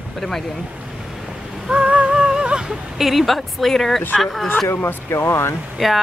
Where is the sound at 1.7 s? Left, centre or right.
Centre.